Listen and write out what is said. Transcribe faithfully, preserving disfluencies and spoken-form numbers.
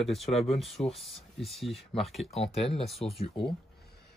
Sur la bonne source, ici marqué antenne, la source du haut.